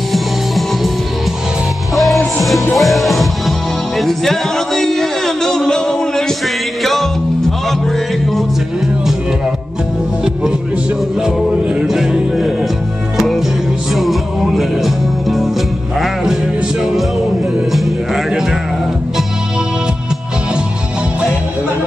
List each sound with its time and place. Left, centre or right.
0.1 s music: centre
2.0 s music: centre
11.2 s music: centre
13.9 s music: centre
17.7 s music: centre